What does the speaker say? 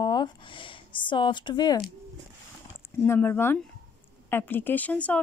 Of software. Number 1, application software.